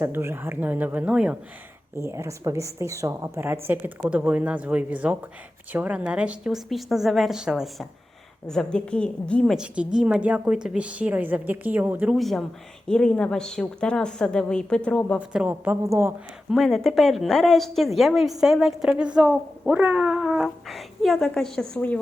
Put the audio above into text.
Дуже гарною новиною і розповісти, що операція під кодовою назвою «Візок» вчора нарешті успішно завершилася. Завдяки Дімочці, Діма, дякую тобі щиро, і завдяки його друзям Ірина Ващук, Тарас Садовий, Петро Бавтро, Павло. В мене тепер нарешті з'явився електровізок. Ура! Я така щаслива!